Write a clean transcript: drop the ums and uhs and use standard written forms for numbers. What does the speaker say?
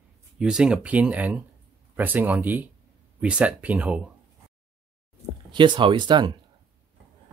using a pin and pressing on the reset pinhole. Here's how it's done.